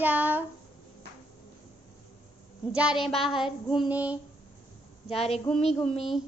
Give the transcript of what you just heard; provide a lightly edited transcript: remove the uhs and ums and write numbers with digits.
जाओ। जा रहे हैं बाहर घूमने, जा रहे घूमी घूमी।